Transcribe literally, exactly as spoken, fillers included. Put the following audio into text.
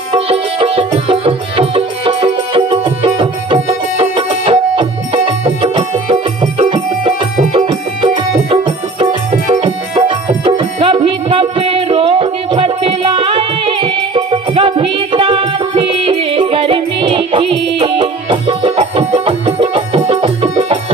कभी कफ रोग बतलाए, कभी तासीर गर्मी की।